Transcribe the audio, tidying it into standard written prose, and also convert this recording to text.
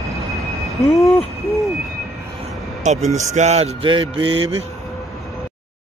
Woo-hoo. Up in the sky today, baby.